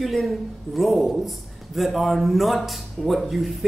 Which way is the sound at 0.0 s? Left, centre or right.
Centre.